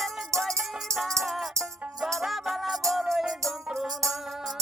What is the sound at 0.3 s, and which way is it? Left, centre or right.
Music, right.